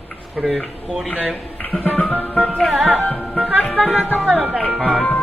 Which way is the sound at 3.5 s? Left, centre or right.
Left.